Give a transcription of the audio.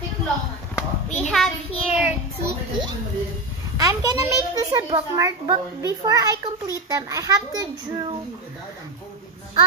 We have here Tiki. I'm gonna make this a bookmark, but before I complete them, I have to draw.